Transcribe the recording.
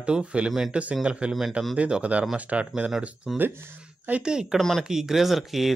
Filament, single filament ఉంది. ఇది ఒక థర్మోస్టాట్ మీద నడుస్తుంది. అయితే ఇక్కడ మనకి ఈ గ్రేజర్కి